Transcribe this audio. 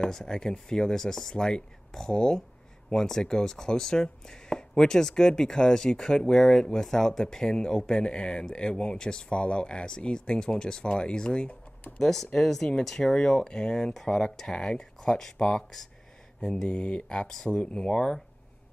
I can feel there's a slight pull once it goes closer, which is good because you could wear it without the pin open and it won't just fall out as things won't just fall out easily. This is the material and product tag, Clutchbox in the Absolute Noir.